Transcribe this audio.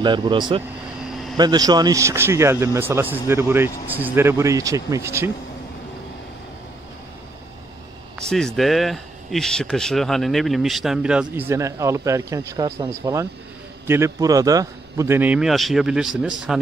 Burası. Ben de şu an iş çıkışı geldim mesela sizlere burayı çekmek için. Siz de iş çıkışı, hani ne bileyim işten biraz izine alıp erken çıkarsanız falan gelip burada bu deneyimi yaşayabilirsiniz. Hani.